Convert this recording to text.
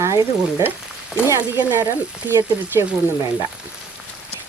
ആയതുകൊണ്ട് ഇനി അധികം നേരം തീയത്ത് വെച്ചേക്കൊന്നും വേണ്ട.